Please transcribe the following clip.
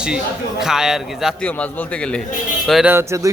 খায় আর কি, জাতীয় মাছ বলতে গেলে। তো এটা হচ্ছে।